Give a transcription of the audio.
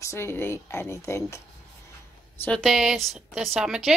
Absolutely anything. So there's the sandwiches.